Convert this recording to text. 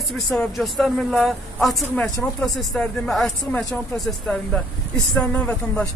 Heç bir səbəb göstərmirlər. Açıq məhkəmə prosesləridir. Açıq məhkəmə proseslərində istənilən vətəndaş.